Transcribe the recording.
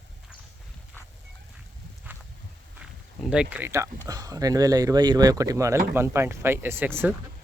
Hyundai Creta 2020-21 model, 1.5 SX.